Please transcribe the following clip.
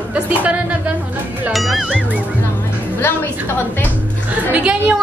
Tapos di ka na nag-vlog after mo. Wala nga may isip na content. Bigyan niyo.